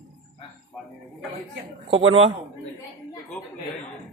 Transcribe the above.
ครบกันวะ